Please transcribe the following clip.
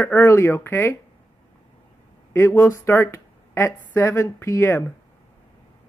Early, okay? It will start at 7 p.m.